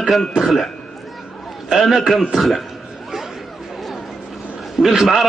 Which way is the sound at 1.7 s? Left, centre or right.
Right.